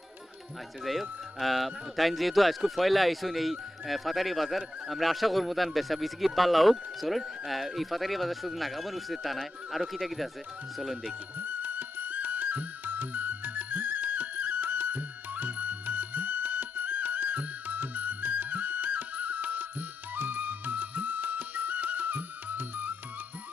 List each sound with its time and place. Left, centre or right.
0.9 s speech: centre
11.3 s music: right